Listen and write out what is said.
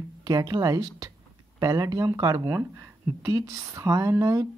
Catalyzed palladium carbon, this cyanide.